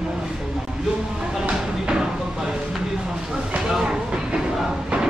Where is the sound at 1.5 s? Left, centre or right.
Right.